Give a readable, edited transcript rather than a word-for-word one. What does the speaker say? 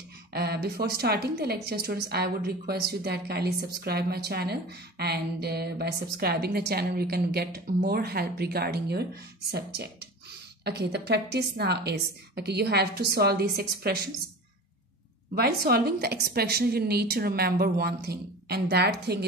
Before starting the lecture, students, I would request you that kindly subscribe my channel, and by subscribing the channel you can get more help regarding your subject. Okay, the practice now is, okay, you have to solve these expressions. While solving the expression, you need to remember one thing, and that thing